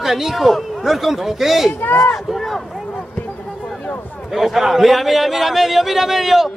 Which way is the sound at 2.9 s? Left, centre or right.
Left.